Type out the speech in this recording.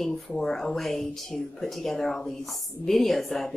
For a way to put together all these videos that I've been